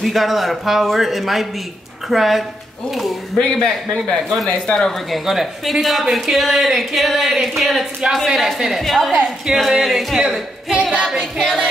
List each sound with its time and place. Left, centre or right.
0.0 s speech: centre
3.3 s a man's voice: centre
5.1 s speech: centre
8.5 s music: centre
8.8 s speech: centre
11.1 s music: centre